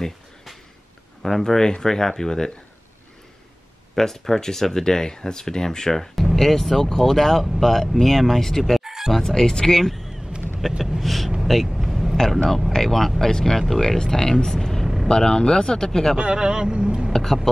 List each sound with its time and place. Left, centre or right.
1.2 s speech: left
3.9 s speech: centre
8.8 s music: centre
9.2 s speech: centre
10.6 s speech: centre
11.6 s vehicle: centre
12.2 s speech: centre
15.0 s speech: left
16.2 s speech: right
17.1 s speech: centre